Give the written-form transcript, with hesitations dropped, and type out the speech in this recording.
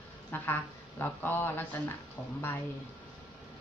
นะคะ แล้วก็ลักษณะของใบ